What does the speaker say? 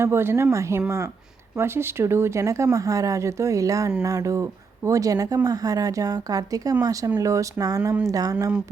వనభోజన మహిమ. వశిష్ఠుడు జనక మహారాజుతో ఇలా అన్నాడు. ఓ జనక మహారాజా, కార్తీక మాసంలో స్నానం, దానం,